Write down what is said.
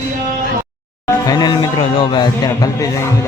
Final મિત્રો, જો ભાઈ, અત્યારે કલ્પેશભાઈ.